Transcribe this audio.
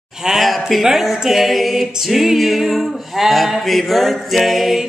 Happy birthday to you. Happy birthday.